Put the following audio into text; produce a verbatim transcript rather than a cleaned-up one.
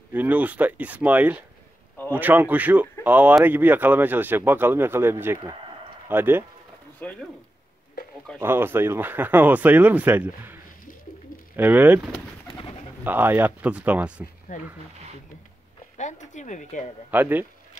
Ünlü usta İsmail uçan kuşu avare gibi yakalamaya çalışacak. Bakalım yakalayabilecek mi? Hadi. Bu sayılıyor mu? O kaç? Aa, o sayılmaz. O sayılır mı sence? Evet. Hayatta tutamazsın. Ben tutayım mı bir kere de? Hadi.